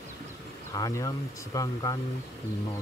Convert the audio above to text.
간염, 지방간, 뭐.